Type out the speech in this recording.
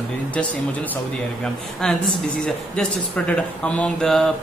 Just emerged in Saudi Arabia, and this disease just spreaded among the